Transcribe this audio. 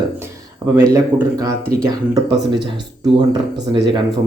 അപ്പം എല്ലാ കൂട്ടരും കാത്തിരിക്കുക. 100%, 200% കൺഫേം.